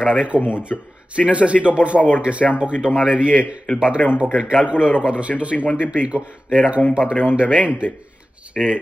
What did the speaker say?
Agradezco mucho. Sí necesito, por favor, que sea un poquito más de 10 el Patreon, porque el cálculo de los 450 y pico era con un Patreon de 20.